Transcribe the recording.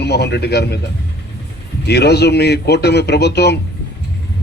జగన్మోహన్ రెడ్డి గారి మీద. ఈరోజు మీ కూటమి ప్రభుత్వం.